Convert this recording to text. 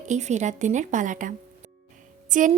এই ফেরার দিনের পালাটা। চেন্নাই।